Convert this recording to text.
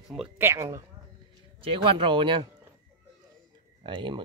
Mở kẹng luôn. Chế quan rồ nha. Đấy, mọi.